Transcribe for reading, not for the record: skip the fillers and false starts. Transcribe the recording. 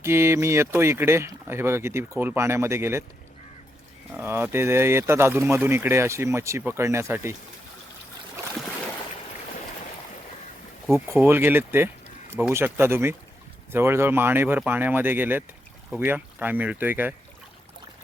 की मी येतो इकडे. हे बघा किती खोल पाण्यामध्ये गेलेत. ते येतात अधूनमधून इकडे अशी मच्छी पकडण्यासाठी. खूप खोल गेलेत ते, बघू शकता तुम्ही, जवळजवळ मानेभर पाण्यामध्ये गेलेत. बघूया काय मिळतोय काय.